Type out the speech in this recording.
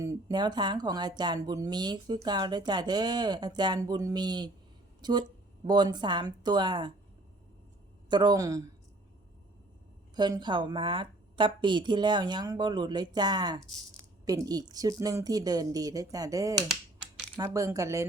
แนวทางของอาจารย์บุญมีคือเก่าเด้อจ้าเด้อ อาจารย์บุญมีชุดบนสามตัวตรง เพิ่นเข้ามาแต่ปีที่แล้วยังบ่หลุดเลยจ้า เป็นอีกชุดหนึ่งที่เดินดีเด้อจ้าเด้อ มาเบิ่งกันเลย